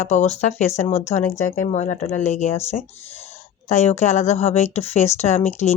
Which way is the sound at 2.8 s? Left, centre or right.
Centre.